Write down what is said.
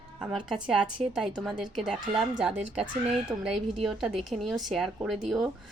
আমার কাছে আছে তাই তোমাদেরকে দেখালাম, যাদের কাছে নেই তোমরা এই ভিডিওটা দেখে নিও, শেয়ার করে দিও।